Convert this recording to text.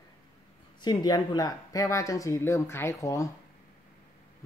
สิ้นเดือนพุ้นละ แพรวาจั่งสิเริ่มขายของ